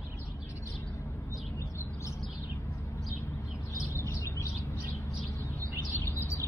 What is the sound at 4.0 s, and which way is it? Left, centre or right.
Bird, left.